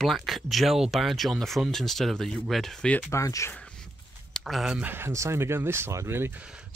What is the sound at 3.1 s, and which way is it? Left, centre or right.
Speech, left.